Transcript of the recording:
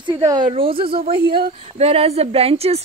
See the roses over here, whereas the branches